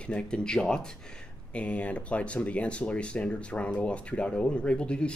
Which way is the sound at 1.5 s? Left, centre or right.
Left.